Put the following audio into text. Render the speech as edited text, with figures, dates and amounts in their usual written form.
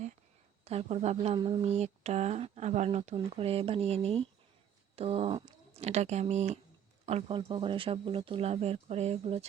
তারপর ভাবলাম আমি একটা আবার নতুন করে বানিয়ে নিই। তো এটাকে আমি অল্প অল্প করে সবগুলো তুলা বের করে এগুলো।